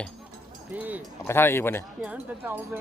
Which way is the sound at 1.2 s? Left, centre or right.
Centre.